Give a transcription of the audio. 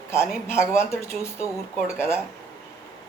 కానీ భగవంతుడు చూస్తూ ఊరుకోడు కదా.